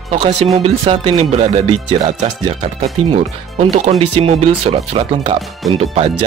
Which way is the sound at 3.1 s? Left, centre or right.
Right.